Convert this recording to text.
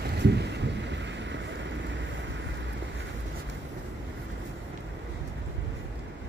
(no speech)